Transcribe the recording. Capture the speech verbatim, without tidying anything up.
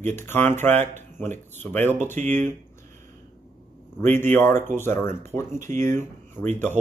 Get the contract when it's available to you. Read the articles that are important to you. Read the whole